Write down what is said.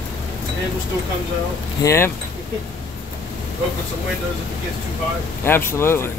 Handle still comes out. Yep. Open some windows if it gets too hot. Absolutely.